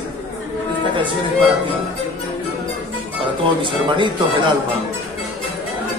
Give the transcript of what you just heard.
Esta canción es para ti, para todos mis hermanitos del alma.